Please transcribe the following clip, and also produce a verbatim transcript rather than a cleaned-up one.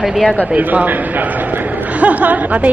去呢一個地方。我哋。